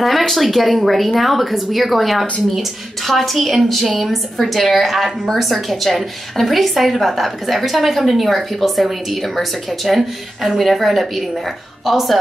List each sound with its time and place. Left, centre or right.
0.3 s a woman's voice: centre